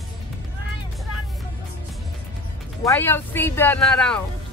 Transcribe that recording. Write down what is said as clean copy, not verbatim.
Why your seatbelt not on?